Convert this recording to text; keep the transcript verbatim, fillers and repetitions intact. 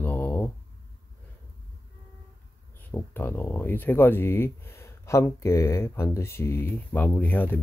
속 단어, 이 세 가지 함께 반드시 마무리해야 됩니다.